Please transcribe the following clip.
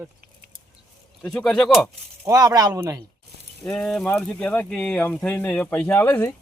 તો શું કરશે કો? કોઈ આપણે હાલવું નહીં. એ મારું શું કહેતા કે આમ થઈને એ પૈસા આલે છે.